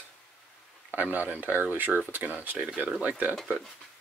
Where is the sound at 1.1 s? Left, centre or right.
Right.